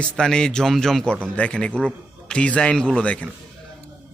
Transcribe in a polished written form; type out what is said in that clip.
পাকিস্তানি জমজম cotton দেখেন, এগুলো ডিজাইনগুলো দেখেন।